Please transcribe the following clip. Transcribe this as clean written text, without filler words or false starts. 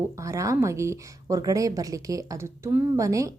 ಆರಾಮಾಗಿ ಹೊರಗಡೆ ಬರಲಿಕ್ಕೆ ಅದು ತುಂಬಾ.